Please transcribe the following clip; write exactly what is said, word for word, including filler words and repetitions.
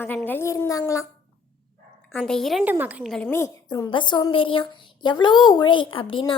மகன்கள் இருந்தாங்களாம். அந்த இரண்டு மகன்களுமே ரொம்ப சோம்பேறியாம். எவ்வளவோ உழை அப்படின்னு.